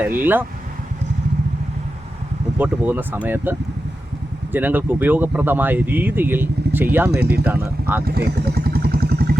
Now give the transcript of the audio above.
എല്ലാം മുമ്പോട്ട് പോകുന്ന സമയത്ത് ജനങ്ങൾക്ക് ഉപയോഗപ്രദമായ രീതിയിൽ ചെയ്യാൻ വേണ്ടിയിട്ടാണ് ആഗ്രഹിക്കുന്നത്.